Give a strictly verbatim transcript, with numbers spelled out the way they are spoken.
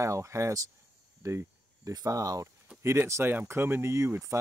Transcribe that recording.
Thou hast de- defiled. He didn't say, I'm coming to you with